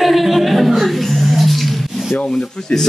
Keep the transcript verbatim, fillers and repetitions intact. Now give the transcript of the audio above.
영어 문제 풀 수 있어?